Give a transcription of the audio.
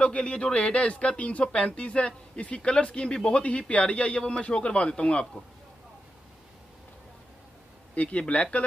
के लिए जो रेट है इसका 335 है। इसकी कलर स्कीम भी बहुत ही प्यारी आई है, वो मैं शो करवा देता हूँ आपको। एक ये ब्लैक कलर।